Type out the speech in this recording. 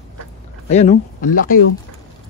Ayan oh, ang laki oh.